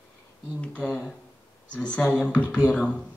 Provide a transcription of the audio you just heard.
In te z veseljem podpiram.